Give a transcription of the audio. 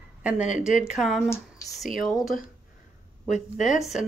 And then it did come sealed with this. And